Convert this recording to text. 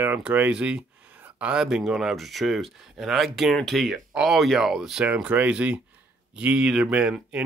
I'm crazy. I've been going after the truth. And I guarantee you, all y'all that sound crazy, you either been in